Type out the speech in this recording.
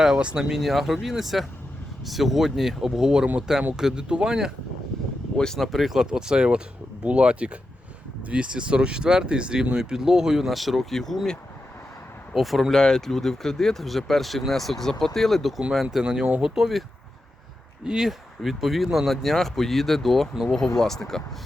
Вітаю вас на міні-агровінниця. Сьогодні обговоримо тему кредитування. Ось, наприклад, оцей от Булатік 244 з рівною підлогою на широкій гумі. Оформляють люди в кредит, вже перший внесок заплатили, документи на нього готові. І, відповідно, на днях поїде до нового власника.